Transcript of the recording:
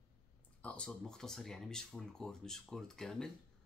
أقصد مختصر يعني مش full chord، مش chord كامل.